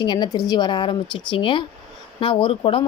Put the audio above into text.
எண்ணெய் திரிஞ்சு வர ஆரம்பிச்சிருச்சிங்க. நான் ஒரு குடம்.